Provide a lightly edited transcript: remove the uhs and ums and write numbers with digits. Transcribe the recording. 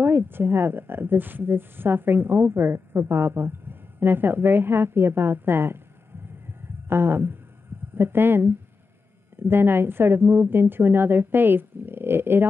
To have this suffering over for Baba, and I felt very happy about that. But then I sort of moved into another phase. It